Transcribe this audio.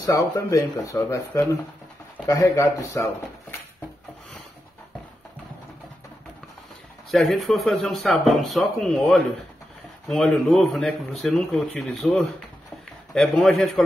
Sal também, pessoal, vai ficando carregado de sal. Se a gente for fazer um sabão só com óleo novo, né, que você nunca utilizou, é bom a gente colocar.